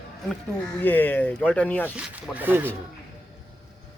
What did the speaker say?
আমি একটু জলটা নিয়ে আসি, তোমার দেখাচ্ছি।